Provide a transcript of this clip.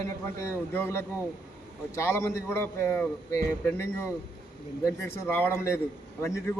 అయినటువంటి ఉద్యోగులకు చాలామందికి కూడా పెండింగ్ బెనిఫిట్స్ రావడం లేదు. అవన్నీ.